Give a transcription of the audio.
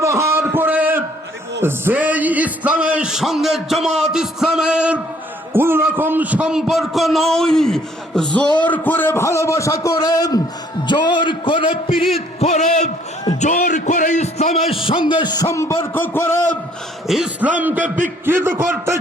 ব্যবহার করে যেই ইসলামের সঙ্গে জামাত ইসলামের কোন রকম সম্পর্ক নয়, জোর করে ভালোবাসা করে, জোর করে পীড়িত করে, জোর করে ইসলামের সঙ্গে সম্পর্ক করে ইসলামকে বিকৃত করতে।